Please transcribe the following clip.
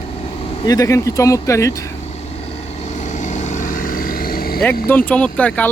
এই দেখেন কি চমৎকার ইট, একদম চমৎকার কালো।